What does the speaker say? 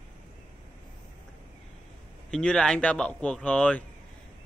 Hình như là anh ta bỏ cuộc rồi.